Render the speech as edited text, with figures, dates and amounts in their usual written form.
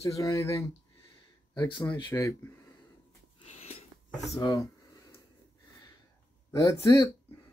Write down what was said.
Or anything. Excellent shape. So that's it.